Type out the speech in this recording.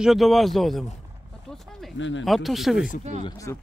Do vas da odemo. Pa tu smo mi. Ne, A tu ste vi. Supruga.